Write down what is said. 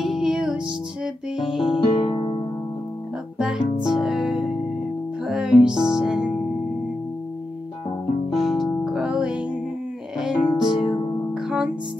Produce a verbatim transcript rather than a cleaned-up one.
Used to be a better person, growing into constant.